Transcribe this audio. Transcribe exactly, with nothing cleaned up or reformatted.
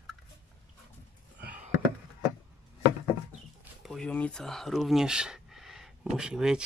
Poziomica również musi być.